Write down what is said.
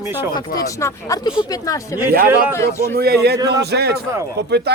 Faktyczna. Artykuł 15. Ja wam proponuję jedną rzecz. Popytajcie.